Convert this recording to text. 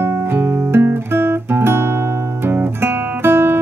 (no speech)